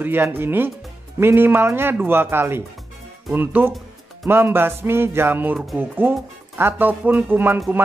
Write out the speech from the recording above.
Durian ini minimalnya 2 kali untuk membasmi jamur kuku ataupun kuman-kuman.